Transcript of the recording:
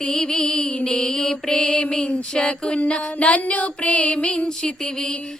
నే ప్రేమించకున్న నన్ను ప్రేమించితివి.